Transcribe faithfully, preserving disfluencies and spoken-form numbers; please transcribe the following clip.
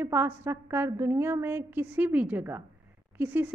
पास रख कर दुनिया में किसी भी जगह किसी से।